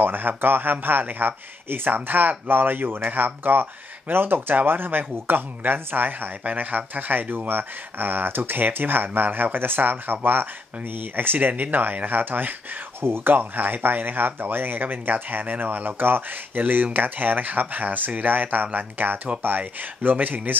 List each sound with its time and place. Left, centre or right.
0.0 s speech: right
6.4 s speech: right
13.0 s speech: right